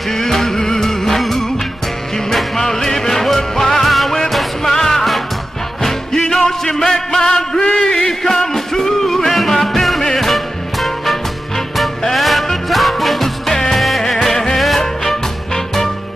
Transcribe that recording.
Too. She make my living worthwhile with a smile. You know she make my dream come true in my tenement at the top of the stairs.